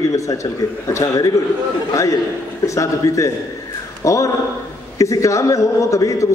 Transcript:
मेरे साथ चल के। अच्छा, वेरी गुड, आइए साथ पीते हैं। और किसी काम में हो वो कभी तो।